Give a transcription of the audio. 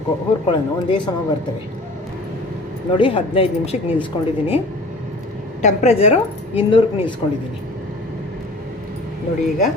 ಹುರ್ಕೊಳ್ಳೋಣ, ಒಂದೇ ಸಮ ಬರ್ತವೆ. ನೋಡಿ, 15 ನಿಮಿಷಕ್ಕೆ ನಿಲ್ಲಿಸ್ಕೊಂಡಿದ್ದೀನಿ. ಟೆಂಪ್ರೇಚರು 200ಕ್ಕೆ ನಿಲ್ಲಿಸ್ಕೊಂಡಿದ್ದೀನಿ. ನೋಡಿ ಈಗ.